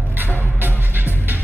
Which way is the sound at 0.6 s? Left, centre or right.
Right.